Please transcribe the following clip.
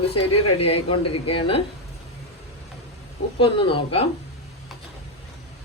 പുളിശ്ശേരി ready ആയിക്കൊണ്ടിരിക്കുകയാണ്. ഉപ്പൊന്ന് നോക്കാം.